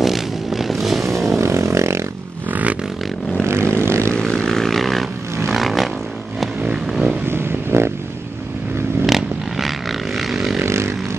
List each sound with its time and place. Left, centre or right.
0.0 s vehicle: centre
1.0 s vehicle: right
1.4 s vehicle: right
2.5 s music: right
3.7 s vehicle: right
4.1 s vehicle: centre
6.6 s vehicle: centre
7.2 s a sound: right
9.0 s a sound: centre
10.6 s vehicle: right